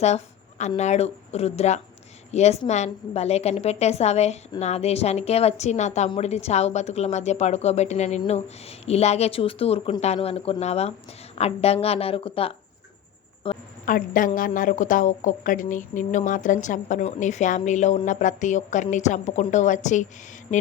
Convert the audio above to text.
అన్నాడు Rudra. Yes man, భలే కనిపెట్టేశావే. నా దేశానికే వచ్చి నా తమ్ముడిని చావు బతుకుల మధ్య పడుకోబెట్టిన నిన్ను ఇలాగే చూస్తూ ఊరుకుంటాను అనుకున్నావా? అడ్డంగా నరుకుతా ఒక్కొక్కడిని. నిన్ను మాత్రం చంపను. నీ ఫ్యామిలీలో ఉన్న ప్రతి ఒక్కర్నీ చంపుకుంటూ వచ్చి.